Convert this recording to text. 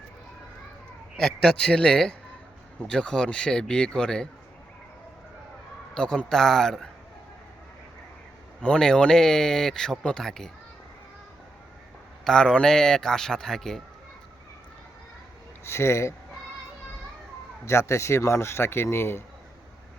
একটা ছেলে যখন সে বিয়ে করে তখন তার মনে অনেক স্বপ্ন থাকে, তার অনেক আশা থাকে, সে যাতে সে মানুষটাকে নিয়ে।